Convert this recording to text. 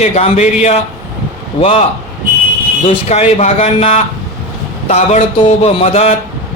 गांभीर्य व दुष्काळी भागांना ताबडतोब मदत.